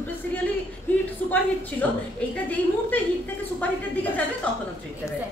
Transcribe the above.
সিরিয়ালই hit, super hit ছিল। এইটা যেই মুহূর্তে হিট থেকে সুপার হিটের দিকে যাবে তখন ও ট্রিট দেবে।